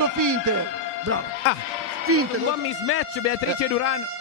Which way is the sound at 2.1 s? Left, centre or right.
Right.